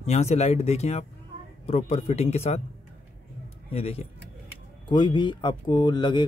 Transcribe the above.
यहाँ से लाइट देखें आप प्रॉपर फिटिंग के साथ, ये देखिए कोई भी आपको लगेगा।